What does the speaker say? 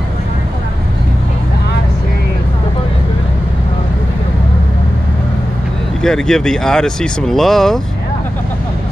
You got to give the Odyssey some love.